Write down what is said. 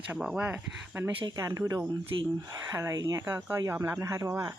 จะบอกว่ามันไม่ใช่การธุดงค์จริงอะไรเงี้ยก็ยอมรับนะคะเพราะว่า